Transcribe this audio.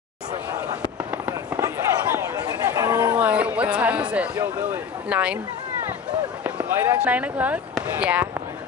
Oh my What time is it? 9. 9 o'clock? Yeah.